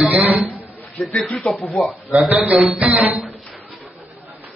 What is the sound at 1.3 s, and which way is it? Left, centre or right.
Speech, centre.